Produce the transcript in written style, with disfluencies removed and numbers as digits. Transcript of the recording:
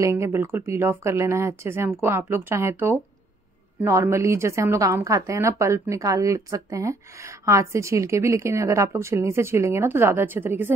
लेंगे, बिल्कुल पील ऑफ कर लेना है अच्छे से हमको। आप लोग चाहें तो नॉर्मली जैसे हम लोग आम खाते हैं ना, पल्प निकाल सकते हैं हाथ से छील के भी, लेकिन अगर आप लोग छिलनी से छीलेंगे ना तो ज़्यादा अच्छे तरीके से।